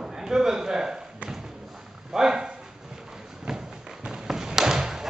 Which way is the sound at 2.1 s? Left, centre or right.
Centre.